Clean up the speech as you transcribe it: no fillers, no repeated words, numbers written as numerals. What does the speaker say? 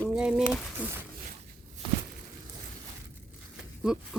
ยายเมย์